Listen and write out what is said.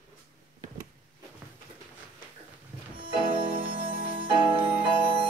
(no speech)